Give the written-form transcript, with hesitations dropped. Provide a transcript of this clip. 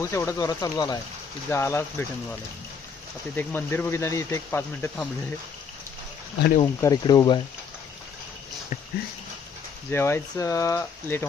पाऊस एवढा जोरात चालू झाला आहे की जायलाच भेटेना झालं. आता इथे एक मंदिर बघितलं आणि इथे एक 5 मिनटं थांबले आणि ओंकार इकडे उभा आहे. जेवायचं लेट.